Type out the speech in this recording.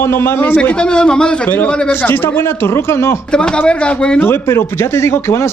No mames, güey. No, me quitan esas mamadas, al chile vale verga, ¿Sí está buena tu ruca o no? Te valga verga, güey, ¿no? Güey, pero pues ya te dijo que van a